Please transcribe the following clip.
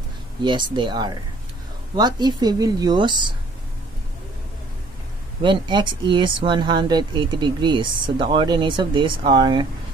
Yes, they are. What if we will use when x is 180 degrees? So the coordinates of this are